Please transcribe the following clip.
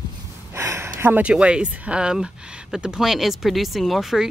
How much it weighs. But the plant is producing more fruit.